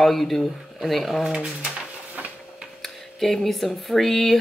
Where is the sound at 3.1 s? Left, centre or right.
Centre.